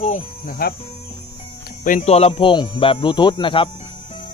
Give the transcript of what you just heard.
นะครับ เป็นตัวลำโพงแบบบลูทูธนะครับ